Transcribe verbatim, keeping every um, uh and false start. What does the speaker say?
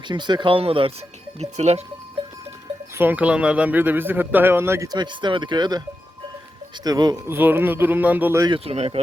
Kimse kalmadı artık. Gittiler. Son kalanlardan biri de bizdik. Hatta hayvanlar gitmek istemedi köye de. İşte bu zorunlu durumdan dolayı götürmeye karar.